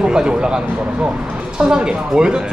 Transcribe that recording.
까지 올라가는 거라서 천상계 월드.